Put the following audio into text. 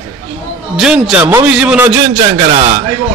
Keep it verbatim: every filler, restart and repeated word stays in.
純ちゃん、もみじ部の純ちゃんから。